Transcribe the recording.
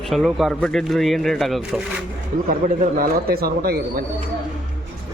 ಚಲೋ ಕಾರ್ಪೆಟ್ ಇದ್ರೆ ಏನು ರೇಟ್ ಆಗತ್ತಾವ? ಫುಲ್ ಕಾರ್ಪೆಟ್ ಇದ್ರೆ 45,000 ಮಟ್ಟ ಆಗ್ಯಾವ ರೀ ಮೊನ್ನೆ.